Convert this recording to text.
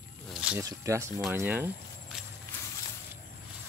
Nah, ini sudah semuanya.